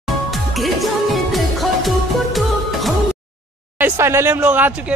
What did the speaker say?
के जाने देखो तो। फाइनली हम लोग आ चुके हैं।